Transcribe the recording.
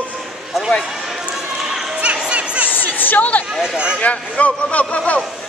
Other way. Shoulder. All right, yeah, and go, go, go, go, go.